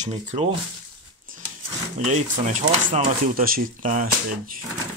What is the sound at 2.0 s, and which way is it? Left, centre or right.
Speech, right.